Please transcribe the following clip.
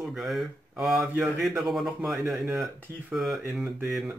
So geil. Aber wir reden darüber nochmal in der Tiefe in den